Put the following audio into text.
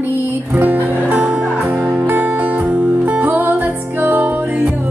Need. Oh, let's go to